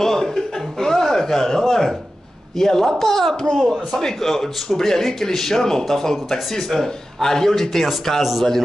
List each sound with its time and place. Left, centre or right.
0.0 s chuckle: centre
2.5 s speech: centre
8.2 s a man's voice: centre